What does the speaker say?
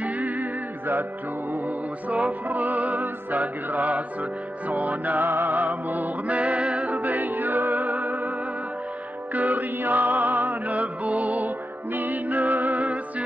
À tous offre sa grâce, son amour merveilleux, que rien ne vaut ni ne.